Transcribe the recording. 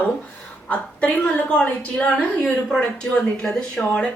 അത്രയും നല്ല ക്വാളിറ്റിയിലാണ് ഈ ഒരു പ്രൊഡക്റ്റ് വന്നിട്ടുള്ളത്. ഷോളൊക്കെ.